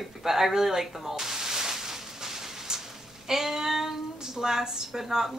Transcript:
But I really like the mold. And last but not